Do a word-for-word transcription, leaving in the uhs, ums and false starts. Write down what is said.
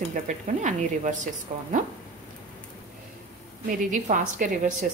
సిమ్లో పెట్టుకుని అన్నీ రివర్స్ చేసుకోవాలి. మీరు ఇది ఫాస్ట్గా రివర్స్.